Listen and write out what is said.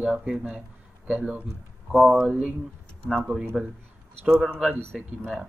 या फिर मैं कह लो कि कॉलिंग नाम का वेरिएबल स्टोर करूँगा, जिससे कि मैं।